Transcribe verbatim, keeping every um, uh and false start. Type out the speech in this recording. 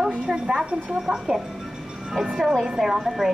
Turned back into a pumpkin. It still lays there on the bridge.